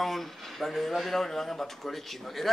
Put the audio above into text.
Bano bebabeerawo ne bagamba tukole kino era.